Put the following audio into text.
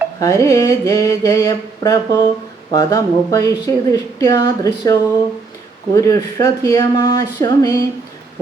ഹരേ ജയ ജയ പ്രഭോ പദമുപൈഷി ദൃഷ്ട്യാ ദൃശോ കുരുഷ്വധിയമാശു മേ.